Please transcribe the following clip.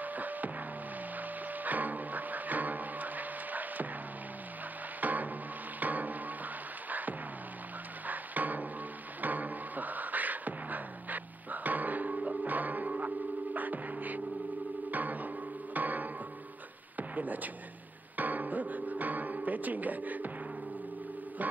என்னாச்சு? பேச்சு எங்க?